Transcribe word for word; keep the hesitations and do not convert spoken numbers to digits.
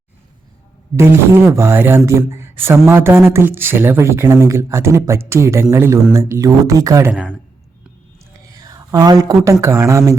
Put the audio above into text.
ഡൽഹിയിലെ വാരാന്ത്യം സമാധാനത്തിൽ ചെലവഴിക്കണമെങ്കിൽ അതിന് പറ്റിയ ഇടങ്ങളിലൊന്ന് ലോധി ഗാർഡനാണ്. ആൾക്കൂട്ടം കാണാമെങ്കിലും.